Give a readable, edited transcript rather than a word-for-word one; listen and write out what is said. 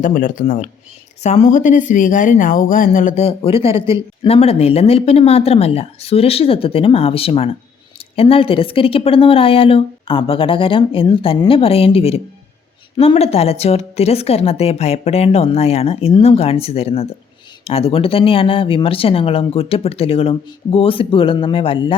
പുലർത്തുന്നവർ. സമൂഹത്തിന് സ്വീകാര്യനാവുക എന്നുള്ളത് ഒരു തരത്തിൽ നമ്മുടെ നിലനിൽപ്പിന് മാത്രമല്ല, സുരക്ഷിതത്വത്തിനും ആവശ്യമാണ്. എന്നാൽ തിരസ്കരിക്കപ്പെടുന്നവരായാലോ അപകടകരം എന്ന് തന്നെ പറയേണ്ടി വരും. നമ്മുടെ തലച്ചോർ തിരസ്കരണത്തെ ഭയപ്പെടേണ്ട ഒന്നായാണ് ഇന്നും കാണിച്ചു തരുന്നത്. അതുകൊണ്ട് തന്നെയാണ് വിമർശനങ്ങളും കുറ്റപ്പെടുത്തലുകളും ഗോസിപ്പുകളും നമ്മെ വല്ലാതെ.